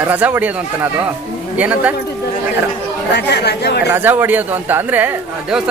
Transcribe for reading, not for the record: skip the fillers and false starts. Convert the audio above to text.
ರಜಾ ಹೊಡಿಯೋದು ಅಂತ ಅದು ಏನಂತ ರಜಾ ಹೊಡಿಯೋದು ಅಂತ ಅಂದ್ರೆ ದೇವಸ್ಥಾನ.